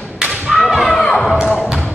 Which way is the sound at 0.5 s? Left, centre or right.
Centre.